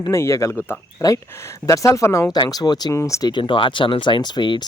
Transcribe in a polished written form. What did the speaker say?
వెంటనే ఇవ్వగలుగుతా, right? That's all for now. Thanks for watching. Stay tuned to our channel Science Feeds.